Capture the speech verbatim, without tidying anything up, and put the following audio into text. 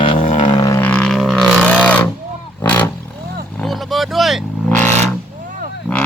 ลูกระเบิดด้วย